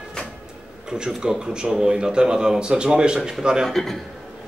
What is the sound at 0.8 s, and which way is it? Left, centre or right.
Speech, centre.